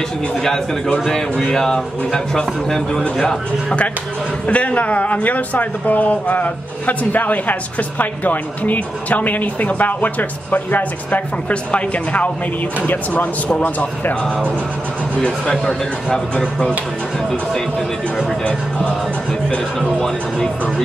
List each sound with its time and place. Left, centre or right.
0.4 s speech: centre
4.5 s speech: left
15.2 s speech: centre
20.0 s speech: centre